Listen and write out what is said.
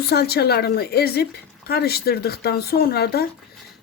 Salçalarımı ezip karıştırdıktan sonra da